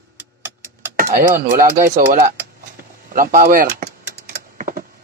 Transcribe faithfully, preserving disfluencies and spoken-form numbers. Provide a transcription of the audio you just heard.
Ayun, wala guys, so wala. Walang power.